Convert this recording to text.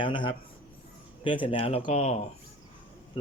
แล้วนะครับ เลื่อนเสร็จแล้วเราก็